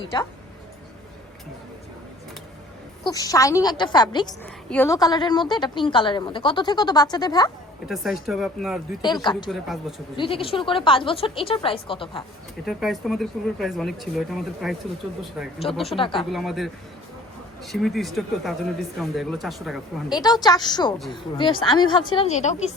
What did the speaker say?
এটা খুব শাইনিং একটা ফ্যাব্রিক্স, ইয়েলো কালারের মধ্যে, এটা পিঙ্ক কালারের মধ্যে। কত থেকে কত বাচ্চাদের ভাই? এটা সাইজটা হবে আপনার 2 থেকে শুরু করে 5 বছর পর্যন্ত। 2 থেকে শুরু করে 5 বছর। এটার প্রাইস কত ভাই? এটার প্রাইস তো আমাদের পূর্বের প্রাইস অনেক ছিল, এটা আমাদের প্রাইস ছিল 1400 টাকা, কিন্তু 1400 টাকা। এগুলো আমাদের সীমিত স্টক তো, তার জন্য ডিসকাউন্ট দেয়। এগুলো 400 টাকা, 400। এটাও 400। জি, 400। আমি ভাবছিলাম যে এটাও কি।